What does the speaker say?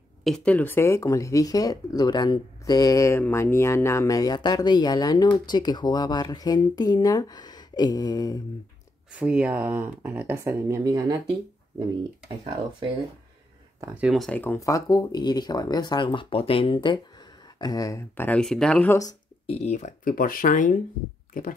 Este lo usé, como les dije, durante mañana, media tarde y a la noche que jugaba Argentina. Fui a la casa de mi amiga Nati, de mi ahijado Fede. Estuvimos ahí con Facu y dije, bueno, voy a usar algo más potente para visitarlos. Y bueno, fui por Shine. Qué